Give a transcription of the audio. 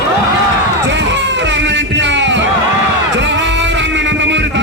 జోహార్ అన్న ఎన్టీఆర్, జోహార్ అన్న నందమూరి.